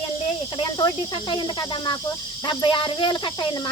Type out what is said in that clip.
ఇక్కడ ఎంత వడ్డీ కట్ అయింది కదా, మాకు 76,000 కట్ అయింది.